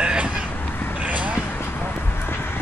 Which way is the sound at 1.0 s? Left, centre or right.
Right.